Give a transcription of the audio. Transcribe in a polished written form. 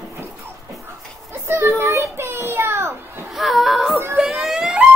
Help!